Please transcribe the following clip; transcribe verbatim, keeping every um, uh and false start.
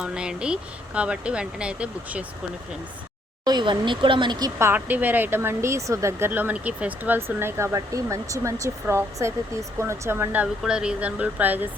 ఉన్నాయండి. కాబట్టి వెంటనే అయితే బుక్ చేసుకోండి ఫ్రెండ్స్. సో ఇవన్నీ కూడా మనకి party wear item అండి. సో దగ్గరలో మనకి ఫెస్టివల్స్ ఉన్నాయి కాబట్టి మంచి మంచి ఫ్రాక్స్ అయితే తీసుకొని వచ్చామండి. అవి కూడా రీజనబుల్ ప్రైజెస్.